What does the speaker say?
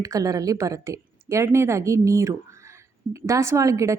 ಕಲರಲ್ಲಿ ಬರುತ್ತೆ. ಎರಡನೇದಾಗಿ ನೀರು. ದಾಸವಾಳ ಗಿಡ.